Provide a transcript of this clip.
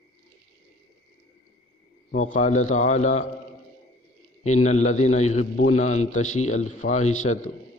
وقال تعالى: إن الذين يحبون أن تشيع الفاحشة.